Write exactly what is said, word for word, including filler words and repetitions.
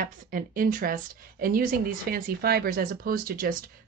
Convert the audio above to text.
And interest, and using these fancy fibers as opposed to just